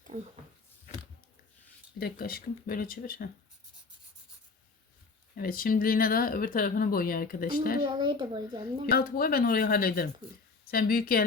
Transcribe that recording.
Tamam. Bir dakika aşkım. Böyle çevir. Heh. Evet, şimdi Lina da öbür tarafını boyuyor arkadaşlar. Ama bu yalayı da boyayacağım, değil mi? Altı boya, ben orayı hallederim. Sen büyük yer.